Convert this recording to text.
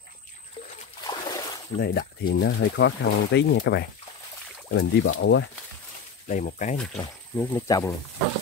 Đây đặt thì nó hơi khó khăn tí nha các bạn. Mình đi bộ á. Đây một cái này các bạn, nước nó trong.